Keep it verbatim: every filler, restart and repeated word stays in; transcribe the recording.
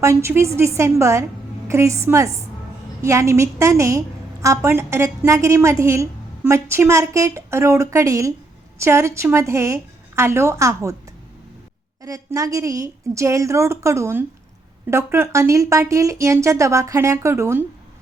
पंचवीस डिसेंबर ख्रिसमस या निमित्ताने आपण रत्नागिरीमधील मच्छी मार्केट रोडकडील चर्चमध्ये आलो आहोत. रत्नागिरी जेल रोडकडून डॉक्टर अनिल पाटील यांच्या दवाखान्याकडून.